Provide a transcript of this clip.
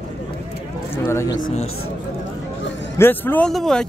Barakasini bersin. Nechi pul bo'ldi bu?